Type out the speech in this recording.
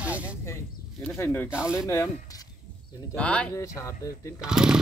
Cái nó phải nổi cao lên này em. Đấy. Sạt trên cao.